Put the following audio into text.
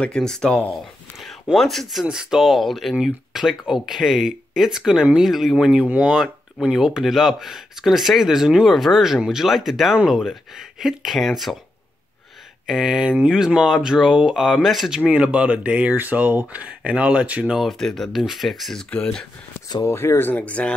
Click install. Once it's installed and you click OK, it's going to immediately, when you open it up, it's going to say there's a newer version. Would you like to download it? Hit cancel. And use Mobdro. Message me in about a day or so, and I'll let you know if the new fix is good. So here's an example.